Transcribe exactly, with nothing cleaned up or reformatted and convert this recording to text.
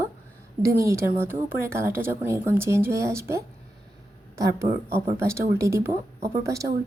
দুই মিনিটের মতো। উপরের কালারটা যখন এরকম চেঞ্জ হয়ে আসবে, তারপর অপর পাশটা উল্টে দিব। অপর পাশটা উল্টে।